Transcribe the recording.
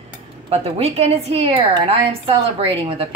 But the weekend is here, and I am celebrating with a